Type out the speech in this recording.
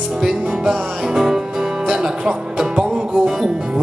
Spin by. Then I clocked the bongo, ooh.